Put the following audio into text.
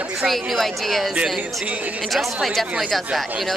Create new ideas, and Justified definitely does that. You know.